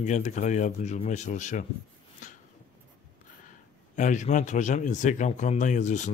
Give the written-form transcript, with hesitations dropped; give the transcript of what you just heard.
Geldiği kadar yardımcı olmaya çalışacağım. Ercüment Hocam Instagram kanalından yazıyorsunuz.